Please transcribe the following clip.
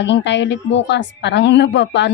Jogging tayo ulit bukas. Parang napapaano.